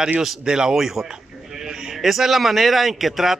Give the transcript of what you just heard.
De la OIJ. Esa es la manera en que trata.